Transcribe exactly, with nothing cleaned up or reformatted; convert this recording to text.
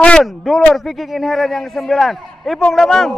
Tahun dulur Viking Inherent yang kesembilan. Ipung Damang.